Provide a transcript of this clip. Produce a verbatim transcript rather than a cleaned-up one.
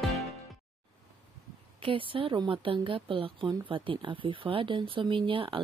Kisah rumah tangga pelakon Fatin Afifah dan suaminya.